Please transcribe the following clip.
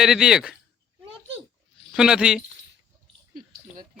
રિતિક, શું નથી?